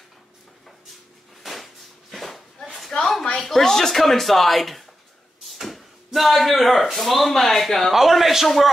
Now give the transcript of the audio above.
Let's go, Michael. Bridget, just come inside. No, I agree with her. Come on, Michael. I want to make sure we're